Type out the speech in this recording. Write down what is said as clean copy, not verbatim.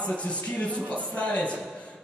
Ці сківіцу падставіць.